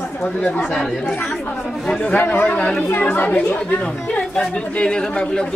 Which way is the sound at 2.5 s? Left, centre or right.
Left.